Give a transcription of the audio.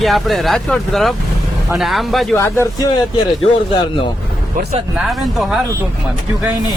આપણે રાજકોટ તરફ અને આમ બાજુ આદર થયો અત્યારે જોરદારનો. વરસાદ ના આવે ને તો સારું ટૂંકમાં, બીજું કઈ નહીં.